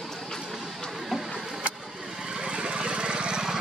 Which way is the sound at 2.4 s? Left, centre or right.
Right.